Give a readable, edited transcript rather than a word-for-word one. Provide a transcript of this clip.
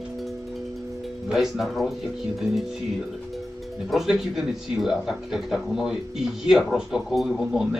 Весь народ як єдине ціле. Не просто як єдине ціле, а так воно і є, просто коли воно не